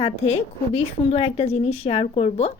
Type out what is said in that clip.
সাথে খুবই সুন্দর একটা জিনিস শেয়ার করব।